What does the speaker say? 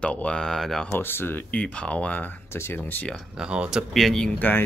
斗啊，然后是浴袍啊这些东西啊，然后这边应该。